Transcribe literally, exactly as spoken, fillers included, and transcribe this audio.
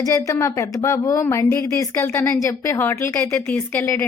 అయితే మా పెద్ద బాబు మండీకి తీసుకెళ్తానని చెప్పి హోటల్కి అయితే తీసుకెళ్ళాడు.